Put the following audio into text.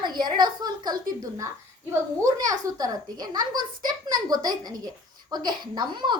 ಎರಡು ಹಸುವಲ್ಲಿ ಕಲ್ತಿದ್ದನ್ನ ಇವಾಗ ಮೂರನೇ ಹಸು ತರತ್ತಿಗೆ ನನಗೊಂದು ಸ್ಟೆಪ್ ನಂಗೆ ಗೊತ್ತಾಯ್ತು ನನಗೆ. ಓಕೆ, ನಮ್ಮ.